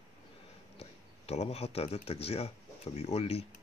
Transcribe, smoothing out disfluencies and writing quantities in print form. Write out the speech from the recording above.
طيب طالما حط أداة تجزئة فبيقول لي.